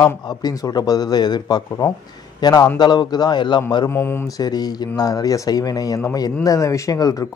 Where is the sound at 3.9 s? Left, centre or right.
Left.